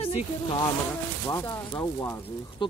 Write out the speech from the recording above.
Всіх камерах вам зауважую. Хто